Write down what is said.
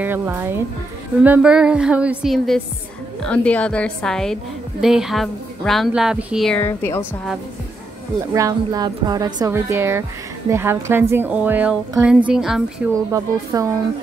Line. Remember how we've seen this on the other side? They have Roundlab here. They also have Roundlab products over there. They have cleansing oil, cleansing ampule, bubble foam.